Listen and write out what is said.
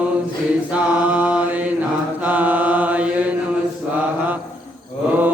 श्री साईनाथाय नमः स्वाहा.